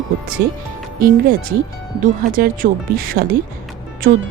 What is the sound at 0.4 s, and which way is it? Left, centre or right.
Speech, right.